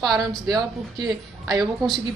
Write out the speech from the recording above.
Parâmetros dela, porque aí eu vou conseguir.